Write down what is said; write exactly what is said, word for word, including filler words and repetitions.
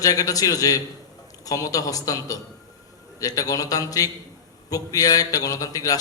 জায়গাটা ছিল যে ক্ষমতা হস্তান্তর, যে একটা গণতান্ত্রিক প্রক্রিয়ায় একটা গণতান্ত্রিক রাষ্ট্র।